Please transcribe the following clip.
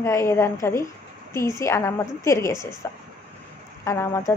ఏదానికి అది తీసి అనామతం తిరిగేసేస్తా. అనామత.